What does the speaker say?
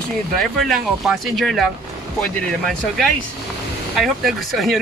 Driver lang o passenger lang, pwede rin naman. So guys, I hope nagustuhan nyo.